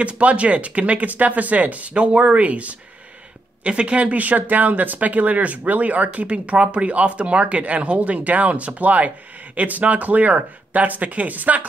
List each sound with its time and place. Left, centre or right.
0.0 s speech: right